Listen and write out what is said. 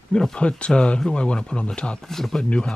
I'm going to put, who do I want to put on the top? I'm going to put Neuhaus.